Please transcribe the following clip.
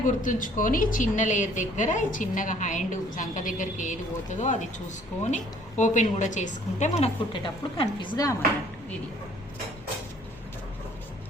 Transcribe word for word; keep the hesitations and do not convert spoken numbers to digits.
గుర్తుంచుకొని చిన్న లేయర్ దగ్గర ఈ చిన్నగా హ్యాండ్ సంక దగ్గరికి ఏది పోతుందో అది చూసుకొని ఓపెన్ కూడా చేసుకుంటే మనకు కుట్టేటప్పుడు కన్ఫ్యూజ్ కామన్నట్టు ఇది.